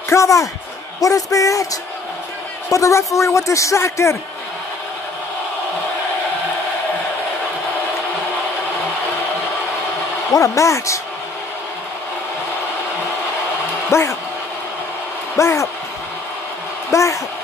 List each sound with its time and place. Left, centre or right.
0.1 s a man's voice: left
10.3 s a man's voice: left
13.8 s a man's voice: left
15.3 s a man's voice: left
16.9 s a man's voice: left